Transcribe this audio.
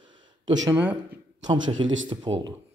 Döşəmə tam şəkildə istipoldur.